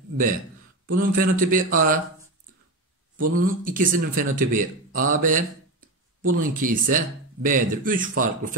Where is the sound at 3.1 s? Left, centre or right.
Right.